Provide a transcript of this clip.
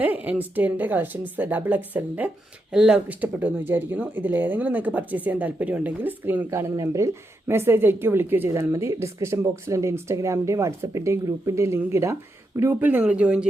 എൻസ്റ്റൈലിന്റെ collections XXLന്റെ എല്ലാവർക്കും ഇഷ്ടപ്പെട്ടു എന്ന് വിചാരിക്കുന്നു. ഇതിലേതെങ്കിലും നിങ്ങൾക്ക് പർച്ചേസ് ചെയ്യാൻ താല്പര്യമുണ്ടെങ്കിൽ സ്ക്രീനിൽ കാണുന്ന നമ്പറിൽ മെസ്സേജ് അയക്കുകയോ വിളിക്കുകയോ ചെയ്താൽ മതി. ഡിസ്ക്രിപ്ഷൻ ബോക്സിൽ എന്റെ ഇൻസ്റ്റാഗ്രാമിന്റെയും വാട്സപ്പിന്റെയും ഗ്രൂപ്പിന്റെയും ലിങ്ക് ഇടാം. ഗ്രൂപ്പിൽ നിങ്ങൾ ജോയിൻ.